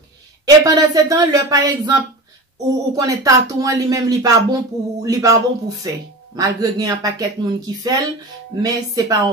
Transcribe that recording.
E pandansetan, lè pa egzanp, ou konnen tatou an li menm li pa bon pou fè. Malgre gen yon pakèt moun ki fè l, men se pa.